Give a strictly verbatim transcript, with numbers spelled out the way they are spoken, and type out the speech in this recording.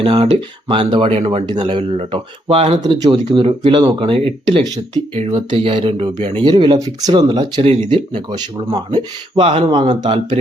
വയനാട് മാനന്തവാടിയാണ് വണ്ടി നിലവിലുള്ളത് കേട്ടോ. വാഹനത്തിന് ചോദിക്കുന്നൊരു വില നോക്കുകയാണെങ്കിൽ എട്ട് ലക്ഷത്തി എഴുപത്തി അയ്യായിരം രൂപയാണ്. ഈ ഒരു വില ഫിക്സഡ് ഒന്നുമല്ല, ചെറിയ രീതിയിൽ നെഗോഷ്യബിളുമാണ്. വാഹനം വാങ്ങാൻ താല്പര്യം.